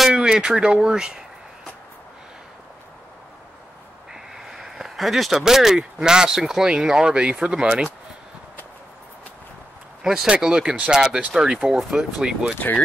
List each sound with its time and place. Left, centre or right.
0.1 s speech: centre
4.1 s a sound: centre
5.4 s speech: centre
10.0 s speech: centre
11.6 s speech: centre
12.0 s speech: centre